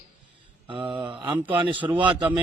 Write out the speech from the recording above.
આમ તો આની શરૂઆત અમે